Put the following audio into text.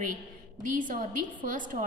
Ray. These are the first order.